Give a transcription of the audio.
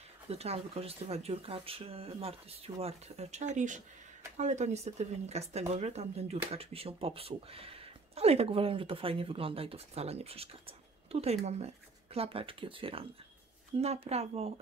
Zaczęłam wykorzystywać dziurkacz Marty Stewart Cherish, ale to niestety wynika z tego, że tamten dziurkacz mi się popsuł. Ale i tak uważam, że to fajnie wygląda i to wcale nie przeszkadza. Tutaj mamy klapeczki otwierane na prawo.